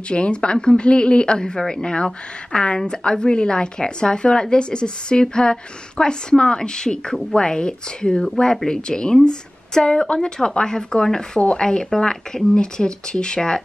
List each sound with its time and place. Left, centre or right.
0.1 s a woman's voice: left